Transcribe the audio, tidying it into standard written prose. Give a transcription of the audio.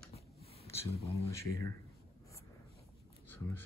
See the bottom of the tree here? So.